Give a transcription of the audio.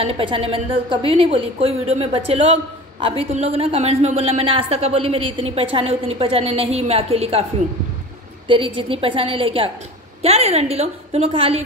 पहचाने मैंने तो कभी नहीं बोली कोई वीडियो में। बच्चे लोग, अभी तुम लोग ना कमेंट्स में बोलना, मैंने आज तक का बोली मेरी इतनी पहचाने उतनी पहचाने? नहीं, मैं अकेली काफ़ी हूँ। तेरी जितनी पहचाने ले क्या क्या रे रंडी लोग, तुम लोग खाली।